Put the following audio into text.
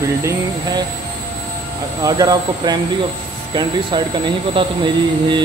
Building है। अगर आपको प्राइमरी और सेकेंडरी साइड का नहीं पता तो मेरी।